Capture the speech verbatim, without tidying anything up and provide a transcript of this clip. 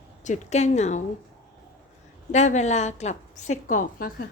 จุดแก้เหงา ได้เวลากลับไส้กรอกแล้วค่ะ